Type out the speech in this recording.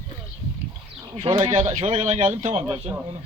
Şuraya kadar geldim tamam diyorsun. Onu.